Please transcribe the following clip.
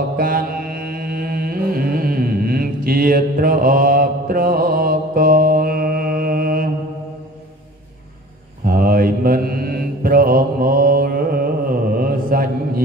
កាន់ជាទ្រព្យត្រកូល ហើយមិនប្រមូលសាច់។